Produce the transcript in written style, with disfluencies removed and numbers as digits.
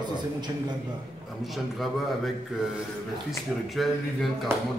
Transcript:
C'est Mönchengladbach. À Mönchengladbach avec mes fils spirituels, lui vient carrément.